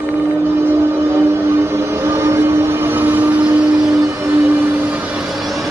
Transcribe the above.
(no speech)